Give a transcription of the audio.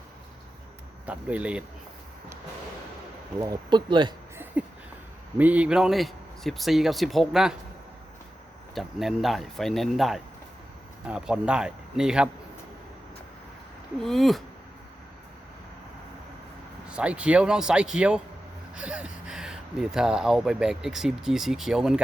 ตัดด้วยเลด หล่อปึ๊กเลย มีอีกพี่น้องนี่14กับ16นะ จัดแน่นได้ ไฟแนนซ์ได้ ผ่อนได้ นี่ครับ สายเขียวน้องสายเขียว นี่ถ้าเอาไปแบก XCG สีเขียวเหมือนกัน